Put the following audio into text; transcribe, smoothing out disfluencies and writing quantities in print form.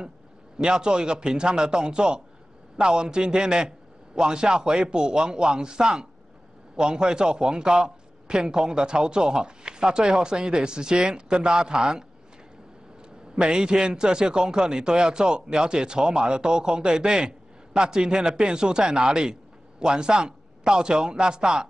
你要做一个平仓的动作。那我们今天呢，往下回补，我们往上，我们会做逢高偏空的操作哈。那最后剩一点时间跟大家谈，每一天这些功课你都要做，了解筹码的多空，对不对？那今天的变数在哪里？晚上道琼、纳斯达。